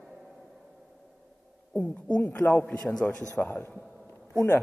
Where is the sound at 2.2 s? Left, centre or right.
Left.